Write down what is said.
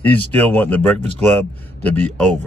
He's still wanting the Breakfast Club to be over.